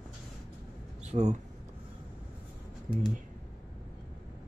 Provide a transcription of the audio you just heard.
So let me.